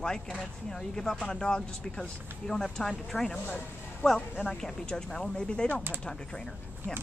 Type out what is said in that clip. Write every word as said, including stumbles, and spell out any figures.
Like, and if, you know, you give up on a dog just because you don't have time to train him, but, well, and I can't be judgmental. Maybe they don't have time to train her, him.